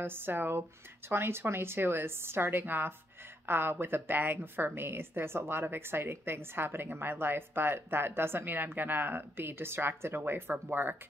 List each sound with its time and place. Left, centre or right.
0.0 s a woman's voice: right